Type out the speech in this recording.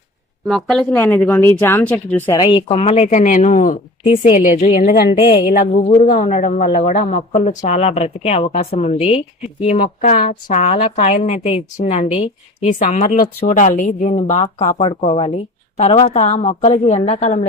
మొక్కలకి నేను ఇదిగోండి ఈ జామ చెట్టు చూసారా, ఈ కొమ్మలు అయితే నేను తీసేయలేదు. ఎందుకంటే ఇలా గుబురుగా ఉండడం వల్ల కూడా మొక్కలు చాలా బ్రతికే అవకాశం ఉంది. ఈ మొక్క చాలా కాయలనైతే ఇచ్చిందండి. ఈ సమ్మర్ లో చూడాలి, దీన్ని బాగా కాపాడుకోవాలి. తర్వాత మొక్కలకి ఎండాకాలంలో.